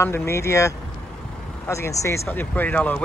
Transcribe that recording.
And media. As you can see, it's got the upgraded alloy.